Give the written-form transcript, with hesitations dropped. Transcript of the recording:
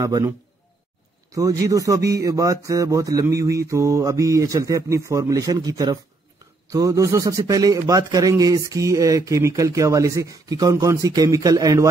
बनूं। तो जी दोस्तों, अभी बात बहुत लंबी हुई, तो अभी चलते हैं अपनी फॉर्मुलेशन की तरफ। तो दोस्तों, सबसे पहले बात करेंगे इसकी केमिकल के हवाले से कि कौन कौन सी केमिकल एंड।